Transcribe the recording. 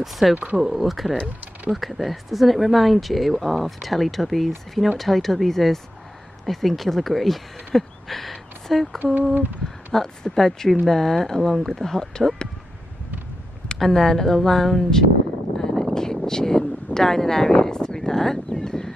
It's so cool, look at it. Look at this. Doesn't it remind you of Teletubbies? If you know what Teletubbies is, I think you'll agree. So cool. That's the bedroom there, along with the hot tub. And then the lounge and kitchen dining area is through there.